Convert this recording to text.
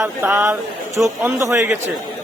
তার চোখ অন্ধ হয়ে গেছে।